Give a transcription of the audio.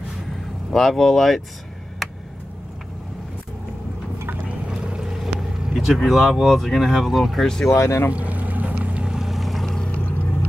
Live well lights. Each of your live wells are going to have a little courtesy light in them.